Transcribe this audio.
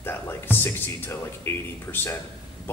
That like 60 to like 80%